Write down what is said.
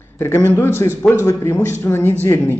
Рекомендуется использовать преимущественно недельный.